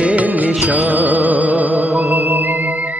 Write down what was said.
निशान।